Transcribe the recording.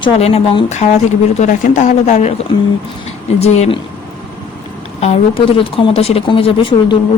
চলেন এবং খাওয়া থেকে বিরত রাখেন, তাহলে তার যে রোগ প্রতিরোধ ক্ষমতা সেটা কমে যাবে, শরীর দুর্বল।